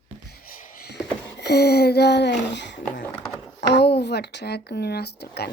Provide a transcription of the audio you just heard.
Dalej mam ołóweczek, nie nastrugany.